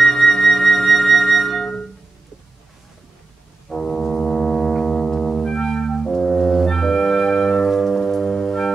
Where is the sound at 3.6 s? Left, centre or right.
Centre.